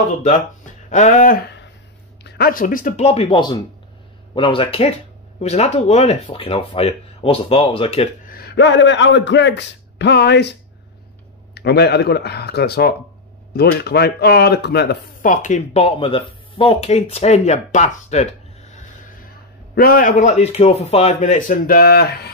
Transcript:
There. Actually, Mr. Blobby wasn't when I was a kid. He was an adult, weren't he? Fucking hellfire. I must have thought I was a kid. Right, anyway, our Greggs pies. And wait, are they going to... Oh, God, it's hot. They won't just come out. Oh, they're coming out the fucking bottom of the fucking tin, you bastard. Right, I'm going to let these cool for 5 minutes and